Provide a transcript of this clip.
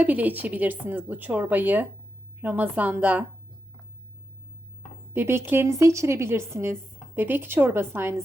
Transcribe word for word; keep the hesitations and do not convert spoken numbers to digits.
Bile içebilirsiniz bu çorbayı Ramazan'da. Bebeklerinize içirebilirsiniz. Bebek çorbası aynı.